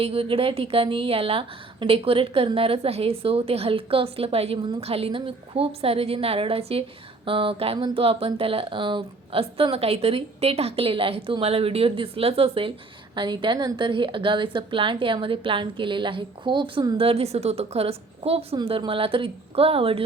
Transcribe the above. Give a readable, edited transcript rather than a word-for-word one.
वेगवेगळ्या ठिकाणी याला डेकोरेट करणारच आहे. सो ते हलकं असलं पाहिजे म्हणून खाली ना मी खूप सारे जे नारळाचे काय म्हणतो आपण त्याला असतं ना काहीतरी, ते टाकलेलं आहे. तुम्हाला व्हिडिओ दिसलंच असेल. आणि त्यानंतर हे अगावेचं प्लांट यामध्ये प्लांट केलेलं आहे. खूप सुंदर दिसत होतं, खरंच खूप सुंदर. मला तर इतकं आवडलं.